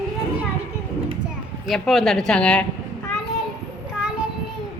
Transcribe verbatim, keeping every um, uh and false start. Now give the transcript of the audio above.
ரெண்டு வாட்டி அடிக்குது டீச்சர். எப்போ வந்து அடித்தாங்க? காலையில் காலையில்.